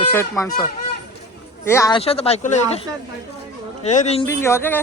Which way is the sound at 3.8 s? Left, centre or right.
Left.